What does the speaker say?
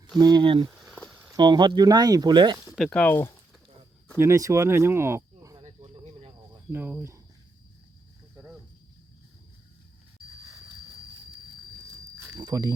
แม่น ออกฮอดอยู่ในพู้นแหละ แต่เก่า อยู่ในสวนก็ยังออก ในสวนตรงนี้มันยังออกเลย โดย มันจะเริ่ม พอดี